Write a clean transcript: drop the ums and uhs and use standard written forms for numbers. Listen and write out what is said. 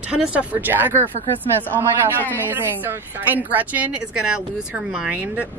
Ton of stuff for Jagger for Christmas. Oh my gosh, that's amazing. So excited. And Gretchen is going to lose her mind.